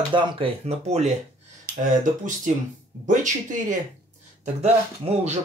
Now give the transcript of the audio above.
Дамкой на поле, допустим, b4, тогда мы уже